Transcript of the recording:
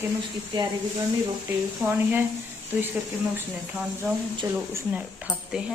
उसकी तैयारी भी करनी, रोटी भी खुआनी है, तो इस करके मैं उसने ठाण जाऊँ। चलो उसने उठाते हैं।